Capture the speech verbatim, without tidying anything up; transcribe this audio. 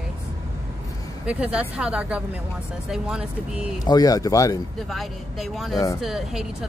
Because that's how our government wants us. They want us to be Oh yeah, divided. Divided. They want Yeah. us to hate each other.